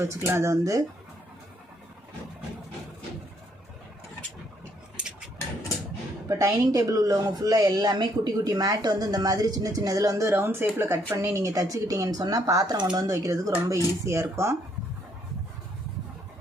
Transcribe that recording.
வச்சுக்கலாம். அதை வந்து இப்போ டைனிங் டேபிள் உள்ளவங்க ஃபுல்லாக எல்லாமே குட்டி குட்டி மேட் வந்து இந்த மாதிரி சின்ன சின்ன இதில் வந்து ரவுண்ட் ஷேப்பில் கட் பண்ணி நீங்கள் தச்சுக்கிட்டீங்கன்னு சொன்னால் பாத்திரம் கொண்டு வந்து வைக்கிறதுக்கு ரொம்ப ஈஸியாக இருக்கும்.